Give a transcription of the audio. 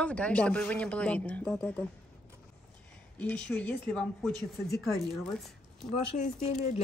Да, и чтобы его не было видно. Да. И еще, если вам хочется декорировать ваше изделие, для